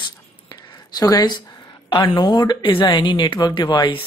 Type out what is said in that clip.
So guys, a node is any network device.